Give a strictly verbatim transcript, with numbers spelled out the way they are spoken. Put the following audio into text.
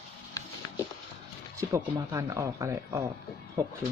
สิบหกกุมภาพันธ์ออกอะไรออกหกศูนย์